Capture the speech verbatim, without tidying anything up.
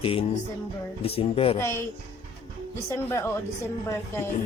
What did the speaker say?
December. December. Kay December, oo, December kay.